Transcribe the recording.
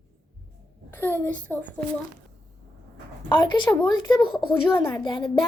Tövbe estağfurullah. Arkadaşlar, bu arada kitabı hoca önerdi. Yani ben.